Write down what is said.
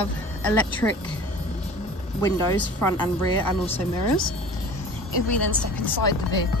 Electric windows, front and rear, and also mirrors. If we then step inside the vehicle,